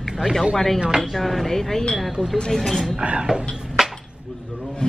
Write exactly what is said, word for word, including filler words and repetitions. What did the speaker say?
Đổi chỗ qua đây ngồi để cho để thấy cô chú thấy cho mình.